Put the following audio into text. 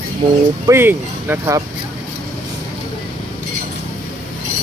หมูปิ้งนะครับ